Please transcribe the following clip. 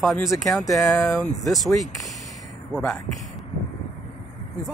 Music Countdown this week. We're back. We've